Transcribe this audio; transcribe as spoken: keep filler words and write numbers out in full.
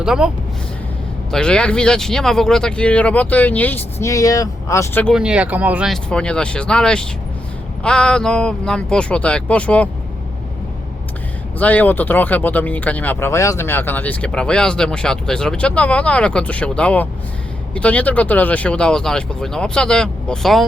Domu. Także jak widać, nie ma w ogóle takiej roboty, nie istnieje, a szczególnie jako małżeństwo nie da się znaleźć. A no, nam poszło tak, jak poszło. Zajęło to trochę, bo Dominika nie miała prawa jazdy, miała kanadyjskie prawo jazdy, musiała tutaj zrobić od nowa, no ale w końcu się udało. I to nie tylko tyle, że się udało znaleźć podwójną obsadę, bo są.